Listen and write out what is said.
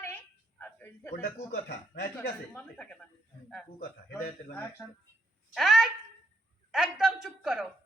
কোনটা কুকথা? হ্যাঁ, ঠিক আছে। মনে থাকে না। কুকথা, হেদায়েতের বাণী। এই, একদম চুপ করো।